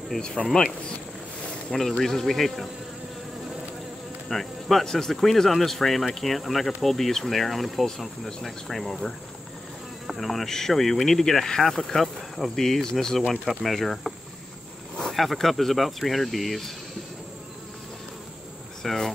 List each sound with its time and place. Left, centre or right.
0.5 s speech: centre
1.7 s speech: centre
4.3 s speech: centre
15.3 s speech: centre
18.8 s cricket: centre